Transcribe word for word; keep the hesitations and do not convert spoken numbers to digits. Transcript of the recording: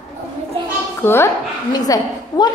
Good. Mình say, what?